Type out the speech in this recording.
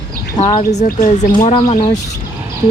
আর যত যে মরা মানুষ।